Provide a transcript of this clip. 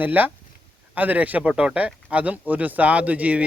ഇല്ല, അത് രക്ഷപ്പെട്ടോട്ടെ. അതും ഒരു സാധു ജീവി.